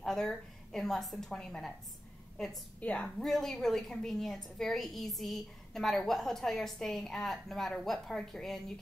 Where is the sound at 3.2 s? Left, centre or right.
Centre.